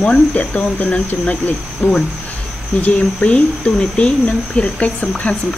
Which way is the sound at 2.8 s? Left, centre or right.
Left.